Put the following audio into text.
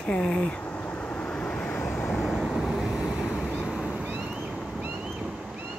Okay.